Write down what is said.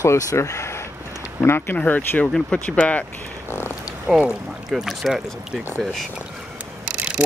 Closer. We're not going to hurt you. We're going to put you back. Oh my goodness, that is a big fish.